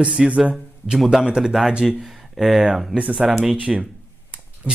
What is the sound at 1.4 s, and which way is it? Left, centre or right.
Speech, centre.